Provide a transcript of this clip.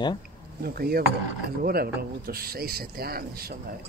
Dunque io allora avrò avuto 6-7 anni, insomma.